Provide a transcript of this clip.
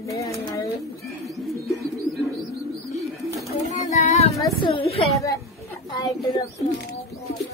ഞങ്ങൾ പിന്നെ നമ്മൾ സുന്ദര ആയിട്ടുള്ള.